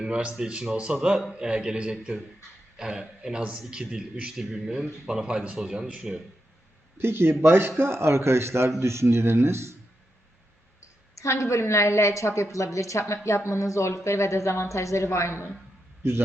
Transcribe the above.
Üniversite için olsa da gelecekte en az iki dil, üç dil bilmenin bana faydası olacağını düşünüyorum. Peki başka arkadaşlar düşünceleriniz? Hangi bölümlerle çap yapılabilir? Çap yapmanın zorlukları ve dezavantajları var mı? Güzel.